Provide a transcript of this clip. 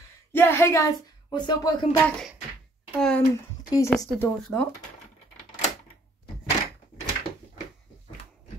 Yeah, hey guys, what's up? Welcome back. Jesus, the door's locked.